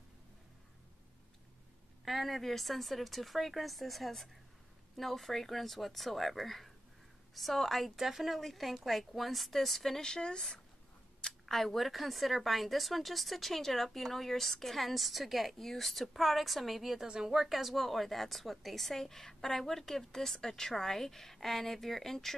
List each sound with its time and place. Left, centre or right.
2.0 s a woman's voice: centre
11.4 s a woman's voice: centre
17.1 s a woman's voice: centre
17.4 s a woman's voice: centre